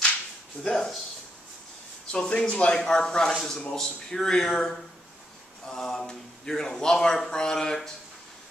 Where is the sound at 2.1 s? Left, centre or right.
Centre.